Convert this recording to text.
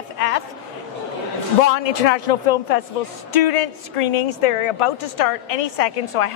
Vaughan International Film Festival student screenings. They're about to start any second, so I